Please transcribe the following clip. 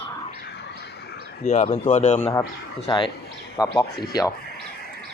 เหยื่อเป็นตัวเดิมนะครับ ที่ใช้ปลาป๊อกสีเขียว